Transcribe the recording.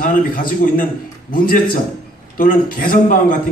산업이 가지고 있는 문제점 또는 개선 방안 같은.